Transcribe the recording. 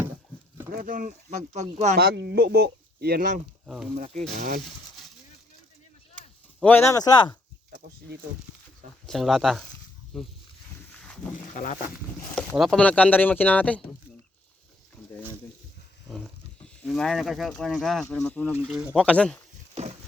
Pero itong pagkuhan. Pag bubo, yan lang. Oh. Yung malaki. Yan. Uy na, masla. Tapos dito, Isang lata. Kalata. Wala pa man nagkandar yung makina natin. Hintayin natin. May maya na ka sa kuhan ka para matunog ito. Kuha ka dyan.